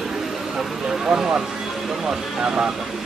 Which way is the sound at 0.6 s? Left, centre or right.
Centre.